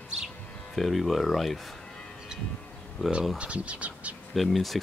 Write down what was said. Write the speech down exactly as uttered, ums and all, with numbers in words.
Ferry will arrive. Well, that means six.